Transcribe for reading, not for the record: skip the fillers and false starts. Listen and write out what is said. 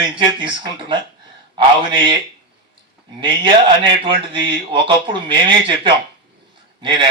నుంచే తీసుకుంటున్నా ఆవు నెయ్యి. నెయ్యి అనేటువంటిది ఒకప్పుడు మేమే చెప్పాం. నేను.